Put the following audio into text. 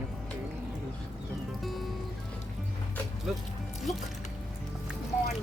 Look. Look. Morning.